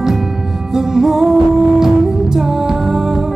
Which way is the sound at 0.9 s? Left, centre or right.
Centre.